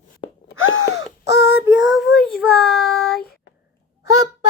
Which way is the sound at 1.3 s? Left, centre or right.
Left.